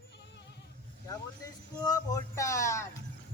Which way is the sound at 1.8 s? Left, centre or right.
Centre.